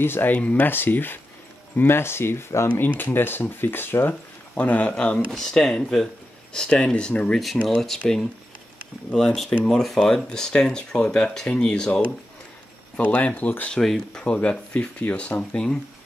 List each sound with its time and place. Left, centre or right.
0.0 s speech: left
0.3 s speech: left
0.7 s speech: left
3.0 s speech: left
4.6 s speech: left
7.6 s speech: centre
9.1 s speech: centre; by 13.7 s left
13.7 s speech: centre
14.2 s speech: centre